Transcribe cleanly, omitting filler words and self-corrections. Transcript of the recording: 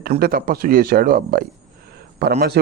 తపస్సు చేశాడు అబ్బాయి. పరమశివుడు.